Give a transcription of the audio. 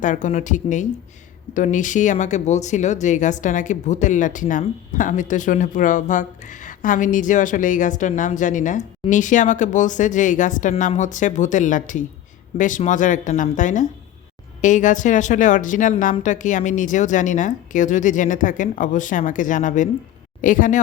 তার কোনো ঠিক নেই। তো নিশি আমাকে বলছিল যে এই গাছটা নাকি ভূতের লাঠি নাম। আমি তো শুনে পুরো অবাক। আমি নিজেও আসলে এই গাছটার নাম জানি না। নিশি আমাকে বলছে যে এই গাছটার নাম হচ্ছে ভূতের লাঠি। বেশ মজার একটা নাম, তাই না? এই গাছের আসলে অরিজিনাল নামটা কি আমি নিজেও জানি না। কেউ যদি জেনে থাকেন অবশ্যই আমাকে জানাবেন। এখানে।